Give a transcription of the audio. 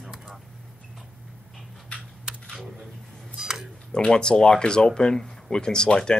Then once the lock is open, we can select